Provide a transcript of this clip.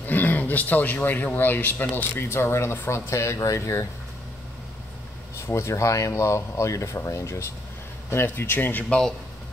This tells you right here where all your spindle speeds are, right on the front tag right here. So with your high and low, all your different ranges. Then after you change your belt,